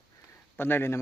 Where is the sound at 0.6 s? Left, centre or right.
Left.